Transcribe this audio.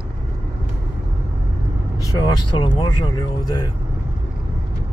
Sve ostalo može, ali ovde je.